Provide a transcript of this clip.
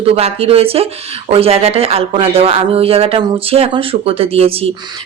বাকি রয়েছে ওই জায়গাটায় আলপনা দেওয়া। আমি ওই জায়গাটা মুছে এখন শুকোতে দিয়েছি।